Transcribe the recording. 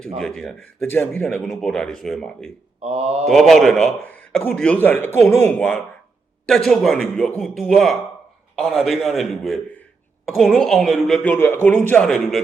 ချုပ်ကြီးကကျင်းတာသင်္ကြန်ပြီးတာနဲ့အကုန်လုံးပေါ်တာတွေဆွဲမှာလေ။ အော် တော့ပေါက်တယ်နော်အခုဒီဥစ္စာတွေအကုန်လုံးကွာတက်ချုပ်ကနေပြီးတော့အခု သူကအာဏာသိမ်းထားတဲ့လူပဲအကုန်လုံးအောင်တယ်လူလည်းပြောလို့အကုန်လုံးကြားတယ်လူလည်း။